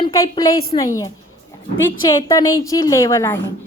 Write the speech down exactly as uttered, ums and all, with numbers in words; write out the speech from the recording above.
काही प्लेस नाही आहे, ती चेतनेची लेवल आहे.